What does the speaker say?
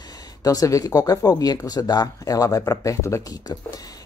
Então você vê que qualquer folguinha que você dá, ela vai para perto da Kika.